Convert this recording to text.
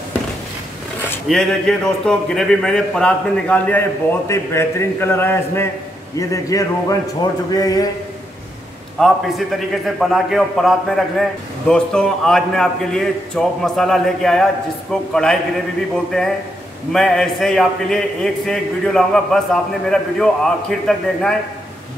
ये देखिए दोस्तों, ग्रेवी मैंने परात में निकाल लिया। ये बहुत ही बेहतरीन कलर आया इसमें। ये देखिए रोगन छोड़ चुकी है ये। आप इसी तरीके से बना के और परात में रख लें। दोस्तों आज मैं आपके लिए चॉप मसाला लेके आया, जिसको कढ़ाई ग्रेवी भी बोलते हैं। मैं ऐसे ही आपके लिए एक से एक वीडियो लाऊंगा, बस आपने मेरा वीडियो आखिर तक देखना है।